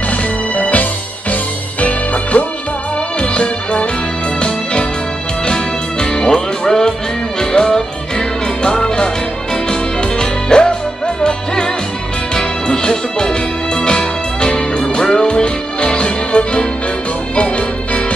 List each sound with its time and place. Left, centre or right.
0.6 s music: left
5.5 s music: centre
17.4 s organ: left